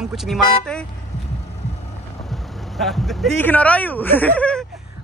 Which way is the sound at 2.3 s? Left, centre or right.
Centre.